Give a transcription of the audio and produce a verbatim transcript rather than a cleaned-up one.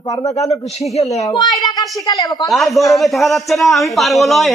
পার না গান একটু শিখে লেও। কয় টাকার শিখালে? তার গরমে থাকা যাচ্ছে না, আমি পারবো লয়।